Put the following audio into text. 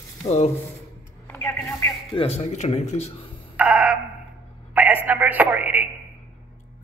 Hello. Yeah, I can help you. Yes, can I get your name, please? My S number is 488.